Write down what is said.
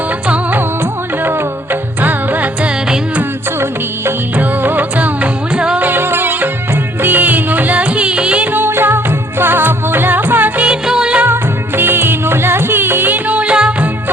రూపంలో అవతరించు నీ లోకంలో. దీనుల హీనుల పాపుల పతితుల, దీనుల హీనుల.